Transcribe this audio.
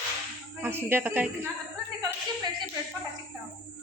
असू दे आता काय. आता प्रत्येकाला सेपरेट सेपरेट पटा शिकताव.